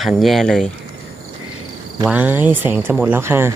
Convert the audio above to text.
คันแย่เลย ว้ายแสงจะหมดแล้วค่ะ